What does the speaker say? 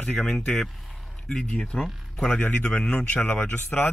Praticamente lì dietro, quella via lì dove non c'è il lavaggio strade.